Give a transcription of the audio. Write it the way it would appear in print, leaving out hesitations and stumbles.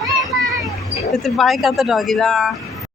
ते बाय करतं डॉगीला.